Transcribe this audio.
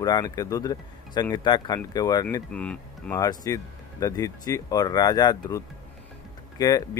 पुराण के रुद्र संहिता खंड के वर्णित महर्षि दधीचि और राजा द्रुत के।